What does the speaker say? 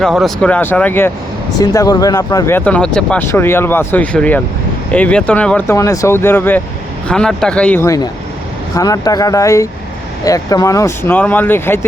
খরচ করে আসার আগে চিন্তা করবেন, আপনার বেতন হচ্ছে 500 রিয়াল বা 600 রিয়াল। এই বেতনে বর্তমানে সৌদি আরবে খানার টাকাই হয় না। খানার টাকাটাই একটা মানুষ নর্মালি খাইতে।